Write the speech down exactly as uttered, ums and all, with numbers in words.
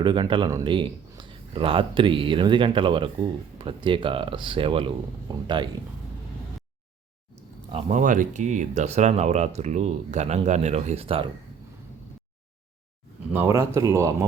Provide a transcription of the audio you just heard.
ఏడు గంటల నుండి రాత్రి ఎనిమిది గంటల వరకు ప్రత్యేక సేవలు ఉంటాయి. అమ్మవారికి దసరా నవరాత్రులు ఘనంగా నిర్వహిస్తారు. నవరాత్రుల్లో అమ్మ.